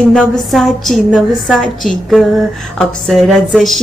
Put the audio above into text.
नवसाची नवसाची ग अप्सरा जशी.